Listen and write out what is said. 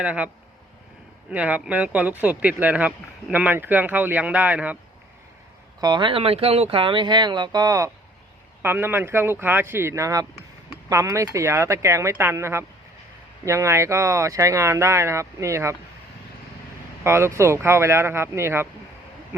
นะครับ เนี่ยครับไม่ต้องกลัวลูกสูบติดเลยนะครับ น้ำมันเครื่องเข้าเลี้ยงได้นะครับ ขอให้น้ำมันเครื่องลูกค้าไม่แห้งแล้วก็ ปั๊มน้ำมันเครื่องลูกค้าฉีดนะครับ ปั๊มไม่เสียแล้วตะแกรงไม่ตันนะครับ ยังไงก็ใช้งานได้นะครับ นี่ครับ พอลูกสูบเข้าไปแล้วนะครับ นี่ครับ